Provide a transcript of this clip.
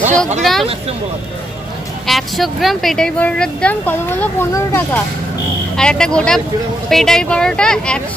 100 গ্রাম পেটাই পরোটার দাম কত বললো? 15 টাকা। আর একটা গোটা পেটাই পরোটা।